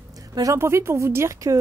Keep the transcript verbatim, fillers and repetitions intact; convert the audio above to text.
Ben, j'en profite pour vous dire que